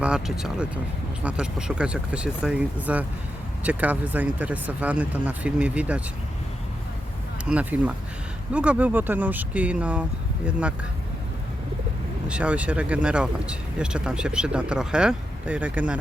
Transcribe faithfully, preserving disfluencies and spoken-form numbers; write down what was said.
Zobaczyć, ale to można też poszukać, jak ktoś jest za, za ciekawy, zainteresowany, to na filmie widać, na filmach. Długo był, bo te nóżki, no jednak musiały się regenerować. Jeszcze tam się przyda trochę tej regeneracji.